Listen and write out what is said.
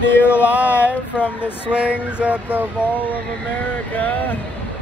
To you live from the swings at the Mall of America.